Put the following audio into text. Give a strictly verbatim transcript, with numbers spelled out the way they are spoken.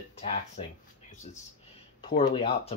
Taxing. Because it's poorly optimized.